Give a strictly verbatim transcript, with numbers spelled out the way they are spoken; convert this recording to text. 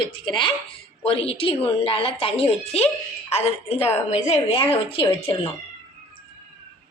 வச்சுக்கிறேன். ஒரு இட்லி குண்டால தண்ணி வச்சு அதை இந்த இதை வேக வச்சு வச்சிடணும்.